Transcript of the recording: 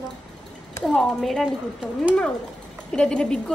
ഇത് home made ആണ്, കുറ്റം ഒന്നാവില്ല. പിന്നെ ഇതിന്റെ ബിഗ്.